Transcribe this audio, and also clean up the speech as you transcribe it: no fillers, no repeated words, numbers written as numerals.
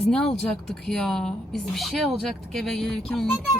Biz ne alacaktık ya? Biz bir şey alacaktık eve gelirken unuttuk.